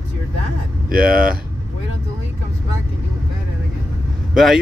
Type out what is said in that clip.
It's your dad. Yeah. Wait until he comes back and you look at it again. But I